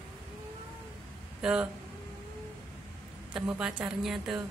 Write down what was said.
Tuh. Temu pacarnya tuh.